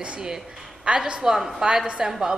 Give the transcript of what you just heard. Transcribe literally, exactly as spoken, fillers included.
This year. I just want by December.